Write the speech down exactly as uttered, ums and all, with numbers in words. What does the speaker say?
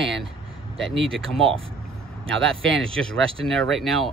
That need to come off. Now that fan is just resting there right now.